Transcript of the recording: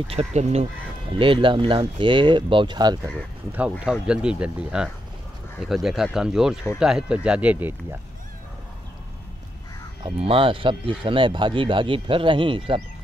छोटन्नू ले लाम लाम ए बौछार करो, उठाओ उठाओ जल्दी जल्दी। हाँ देखो देखा, कमज़ोर छोटा है तो ज़्यादा दे दिया। अब माँ सब इस समय भागी भागी फिर रही सब।